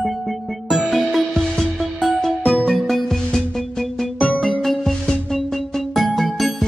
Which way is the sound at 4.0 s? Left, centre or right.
Centre.